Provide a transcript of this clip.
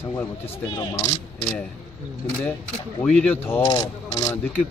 참가를 못했을 때 그런 마음. 예. 근데 오히려 더 아마 느낄.